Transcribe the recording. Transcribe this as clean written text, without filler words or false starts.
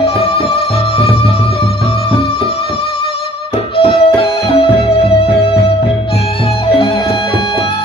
(no speech)